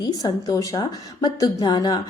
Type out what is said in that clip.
ಸಂತೋಷ ಮತ್ತು ಜ್ಞಾನ.